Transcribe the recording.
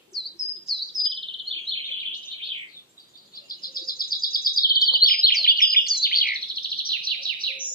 (no speech)